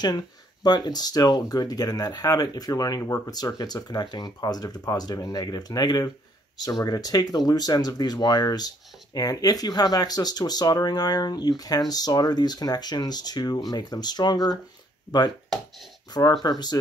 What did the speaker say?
But it's still good to get in that habit if you're learning to work with circuits of connecting positive to positive and negative to negative. So we're going to take the loose ends of these wires, and if you have access to a soldering iron, you can solder these connections to make them stronger, but for our purposes,